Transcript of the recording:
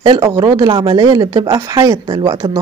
الأغراض العملية اللي بتبقى في حياتنا. الوقت.